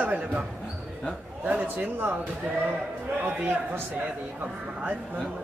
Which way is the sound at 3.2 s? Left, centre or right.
Right.